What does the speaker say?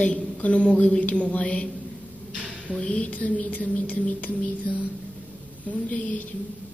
Că nu mor ultima oară. Miță, miță, miță, miță, miță. Unde ești?